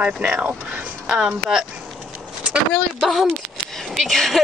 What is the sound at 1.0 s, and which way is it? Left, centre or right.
Speech, centre.